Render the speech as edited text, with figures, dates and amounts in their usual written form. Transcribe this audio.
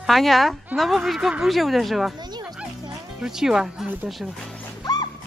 Hania, znowu byś go w buzię uderzyła. No nie masz co. Rzuciła, nie uderzyła.